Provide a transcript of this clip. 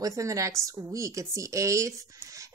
Within the next week. It's the 8th.